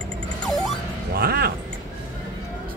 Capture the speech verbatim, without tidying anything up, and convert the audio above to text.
Wow.